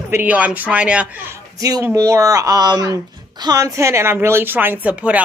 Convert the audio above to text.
Video. I'm trying to do more content, and I'm really trying to put out.